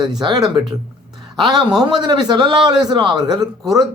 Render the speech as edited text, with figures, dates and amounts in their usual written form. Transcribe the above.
ஹதீஸாக இடம்பெற்றிருக்கு. ஆக முகமது நபி ஸல்லல்லாஹு அலைஹி வஸல்லம் அவர்கள்